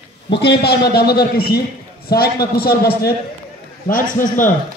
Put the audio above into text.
मुख्य एम्पायरमा दामोदर केसी, सहायकमा कुशल बस्नेत, लाइन्सम्यानमा।